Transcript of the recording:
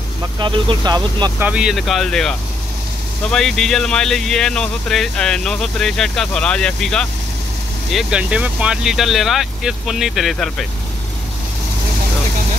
मक्का बिल्कुल साबुत मक्का भी ये निकाल देगा। तो भाई डीजल माइलेज ये है 963 का स्वराज एफई का, एक घंटे में 5 लीटर ले रहा है इस पुन्नी थ्रेसर पे।